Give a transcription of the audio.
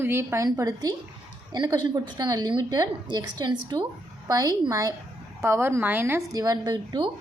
விதியை பயன்படுத்தி என்ன கொஸ்டின் கொடுத்துருக்காங்க? Limit x tends to pi power minus divide by two.